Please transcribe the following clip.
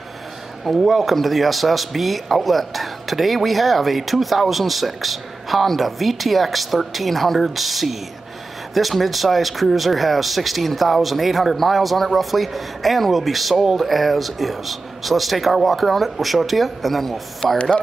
Welcome to the SSB Outlet. Today we have a 2006 Honda VTX 1300C. This midsize cruiser has 16,800 miles on it roughly and will be sold as is. So let's take our walk around it, we'll show it to you, and then we'll fire it up.